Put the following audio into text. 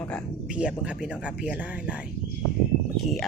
ค่ะ เพลี้ยเบิ่งค่ะพี่น้องค่ะ เพลี้ยหลายๆ เมื่อกี้เ